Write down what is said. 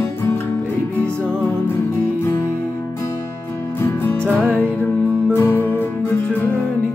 Baby's on her knee. Tide and moon returning.